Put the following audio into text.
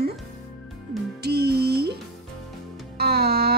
D R.